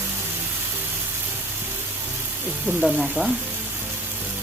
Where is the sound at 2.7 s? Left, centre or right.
Right.